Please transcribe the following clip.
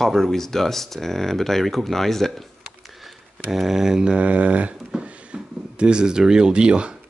Covered with dust, but I recognize that. And this is the real deal.